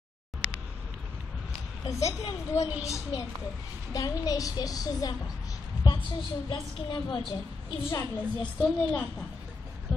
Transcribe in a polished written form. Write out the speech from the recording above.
Rozetrę w dłoni liść mięty, da mi najświeższy zapach. Wpatrzę się w blaski na wodzie i w żagle zwiastuny lata.